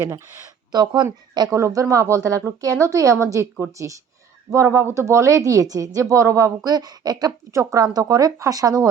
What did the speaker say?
না। তখন একলব্যের মা বলতে লাগলো, কেন তুই এমন জেদ করছিস? বড়বাবু তো বলেই দিয়েছে যে বড়বাবুকে একটা চক্রান্ত করে ফাঁসানো।